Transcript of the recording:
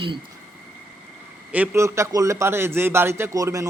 এই প্রয়োগটা করলে পারে যে বাড়িতে করবেন।